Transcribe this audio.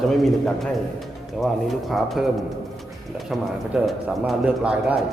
จะไม่มีเหล็กดัดให้ แต่ว่าอันนี้ลูกค้าเพิ่ม เข้ามาก็จะสามารถเลือกลายได้